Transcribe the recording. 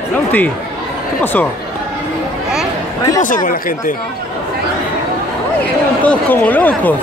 Lauti, ¿qué pasó? ¿Qué pasó con la gente? Estaban todos como locos.